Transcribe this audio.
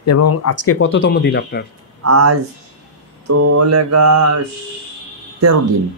এবং আজকে কততম দিন আপনার? আজ তো লেগা 13 দিন।